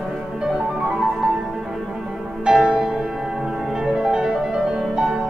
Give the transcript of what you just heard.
(no speech)